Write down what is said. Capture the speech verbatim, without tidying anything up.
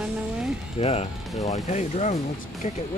No way. Yeah, they're like, hey, drone, let's kick it.